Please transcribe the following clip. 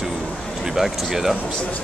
To be back together.